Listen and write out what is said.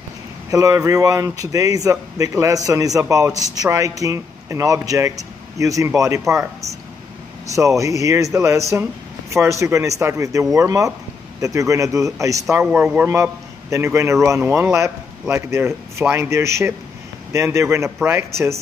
Hello everyone, today's the lesson is about striking an object using body parts. So here's the lesson. First, we're going to start with the warm-up, that we're going to do a Star Wars warm-up. Then you're going to run one lap like they're flying their ship. Then they're going to practice.